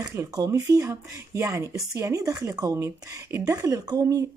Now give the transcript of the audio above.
القومي فيها. يعني إيه دخل قومي؟ الدخل القومي.